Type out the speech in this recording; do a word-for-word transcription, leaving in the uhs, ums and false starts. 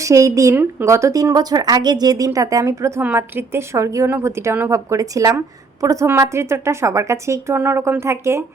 সেই দিন, গত তিন বছর আগে যে দিনটাতে আমি প্রথম মাতৃত্বের স্বর্গীয় অনুভূতিটা অনুভব করেছিলাম। প্রথম মাতৃত্বটা সবার কাছে একটু অন্যরকম থাকে।